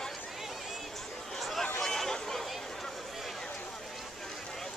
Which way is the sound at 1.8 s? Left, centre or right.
Centre.